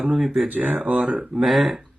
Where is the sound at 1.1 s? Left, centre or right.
Centre.